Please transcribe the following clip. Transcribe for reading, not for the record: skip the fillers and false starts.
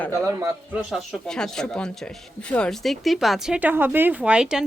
Colour মাত্র 750 টাকা। 750। Viewers, দেখতেই পাচ্ছে, এটা হবে হোয়াইট অ্যান্ড।